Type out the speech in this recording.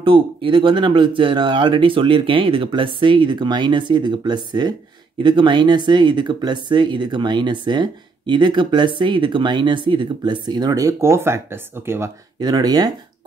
2 இதுக்கு வந்து நம்மளுக்கு ஆல்ரெடி சொல்லியிருக்கேன். இதுக்கு ப்ளஸ்ஸு, இதுக்கு மைனஸு, இதுக்கு ப்ளஸ்ஸு, இதுக்கு மைனஸு, இதுக்கு ப்ளஸ்ஸு, இதுக்கு மைனஸு, இதுக்கு ப்ளஸ்ஸு, இதுக்கு மைனஸு, இதுக்கு ப்ளஸ்ஸு. இதனுடைய கோஃபேக்டர்ஸ். ஓகேவா? இதனுடைய